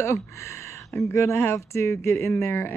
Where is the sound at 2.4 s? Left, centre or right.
Left.